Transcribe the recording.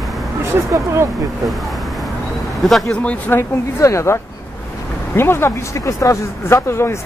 I wszystko w porządku jest wtedy. To taki jest mój przynajmniej punkt widzenia, tak? Nie można bić tylko straży za to, że on jest.